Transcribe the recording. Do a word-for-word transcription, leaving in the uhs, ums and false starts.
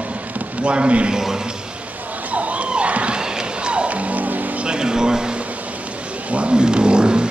Why Me, Lord? Sing it, Roy. Why me, Lord?